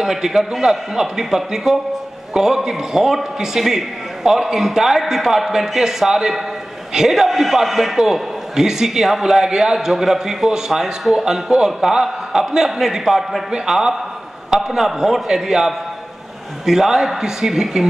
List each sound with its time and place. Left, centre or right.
0.0 s a man's voice: centre